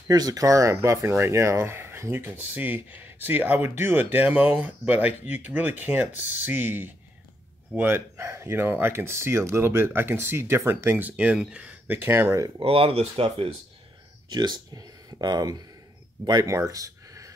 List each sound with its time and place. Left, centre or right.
0.1 s speech: right; by 11.7 s centre
11.9 s speech: right
14.3 s speech: right
16.4 s a sound: right